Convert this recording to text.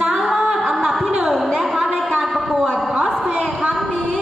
นะเลิศอันดับที่1นะคะในการประกวดคอสเพลย์ครั้งนี้